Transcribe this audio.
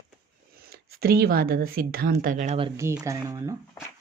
ಸ್ತ್ರೀವಾದದ ಸಿದ್ಧಾಂತಗಳ ವರ್ಗೀಕರಣವನ್ನು.